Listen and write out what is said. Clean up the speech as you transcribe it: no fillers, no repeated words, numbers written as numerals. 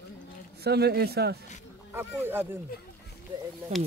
Same essence. Akui adin.